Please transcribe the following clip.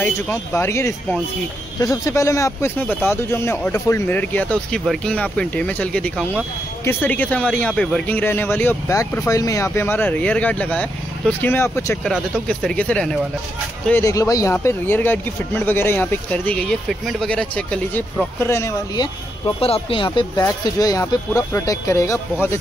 आ चुका हूँ बारी रिस्पॉन्स की। तो सबसे पहले मैं आपको इसमें बता दूं, जो हमने auto fold mirror किया था उसकी वर्किंग मैं आपको इंटीरियर में चल के दिखाऊंगा किस तरीके से हमारी यहाँ पे वर्किंग रहने वाली है। और बैक प्रोफाइल में यहाँ पे हमारा रियर गार्ड लगा है, तो उसकी मैं आपको चेक करा देता हूँ किस तरीके से रहने वाला है। तो ये देख लो भाई, यहाँ पे रियर गार्ड की फिटमेंट वगैरह यहाँ पे कर दी गई है। फिटमेंट वगैरह चेक कर लीजिए, प्रॉपर रहने वाली है। प्रॉपर आपको यहाँ पे बैक से जो है यहाँ पे पूरा प्रोटेक्ट करेगा, बहुत।